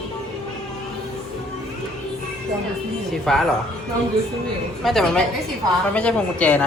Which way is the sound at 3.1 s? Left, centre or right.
Centre.